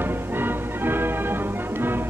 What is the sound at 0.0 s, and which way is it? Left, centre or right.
Music, right.